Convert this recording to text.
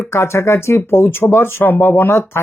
কাছাকাছি পৌঁছবার সম্ভাবনা থাকে।